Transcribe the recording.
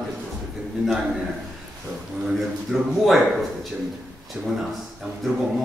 Просто феноменальное, другое просто, чем у нас. Там в другом.